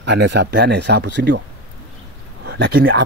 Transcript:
Anaweza peana hesabu, si ndio? Lakini.